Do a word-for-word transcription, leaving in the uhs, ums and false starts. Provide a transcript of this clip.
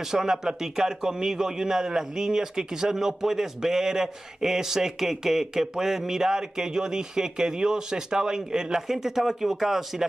Empezaron a platicar conmigo y una de las líneas que quizás no puedes ver es eh, que, que, que puedes mirar que yo dije que Dios estaba, la gente estaba equivocada. Si la